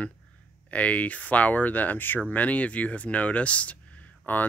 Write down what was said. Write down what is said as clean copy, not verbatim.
A flower that I'm sure many of you have noticed on